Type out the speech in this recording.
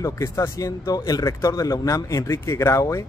Lo que está haciendo el rector de la UNAM, Enrique Graue.